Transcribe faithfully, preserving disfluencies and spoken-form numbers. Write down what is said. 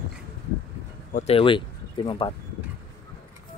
O T W tim empat.